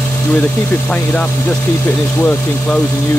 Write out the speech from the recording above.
You either keep it painted up and just keep it in its working clothes and use